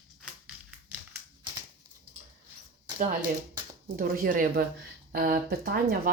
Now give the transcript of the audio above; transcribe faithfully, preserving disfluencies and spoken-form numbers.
Далі, дорогі риби, питання.